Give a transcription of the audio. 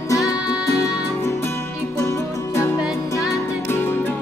Y con mucha pena te digo no.